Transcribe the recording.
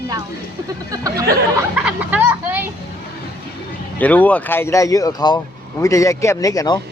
จะรู้ว่าใครจะได้เยอะกว่าเขาวิทยาแก้มเล็กอะเนาะ